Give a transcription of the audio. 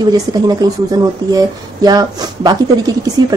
वजह से कहीं ना कहीं सूजन होती है, या बाकी तरीके की किसी भी।